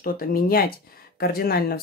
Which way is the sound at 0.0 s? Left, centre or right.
Left.